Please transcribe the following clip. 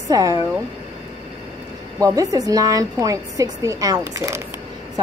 So, well, this is 9.60 ounces. So